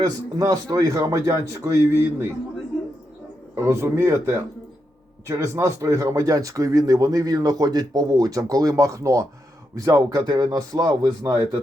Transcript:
Через настрої громадянської війни. Розумієте? Через настрої громадянської війни вони вільно ходять по вулицям. Коли Махно взяв Катеринослав, ви знаєте,